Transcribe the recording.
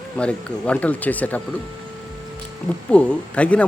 మరి వంటలు చేసేటప్పుడు ఉప్పు తగిన.